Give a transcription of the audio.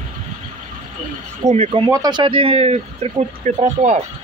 Cum e comod așa de trecut pe trotuar?